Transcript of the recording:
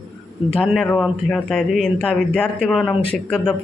ಧನ್ಯರು ಅಂತ ಹೇಳ್ತಾ ಇದ್ವಿ. ಇಂಥ ವಿದ್ಯಾರ್ಥಿಗಳು ನಮ್ಗೆ ಸಿಕ್ಕದ್ದು.